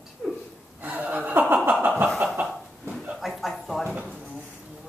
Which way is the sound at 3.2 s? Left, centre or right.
Centre.